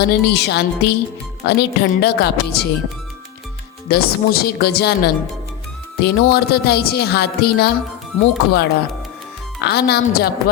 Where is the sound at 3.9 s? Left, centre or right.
Left.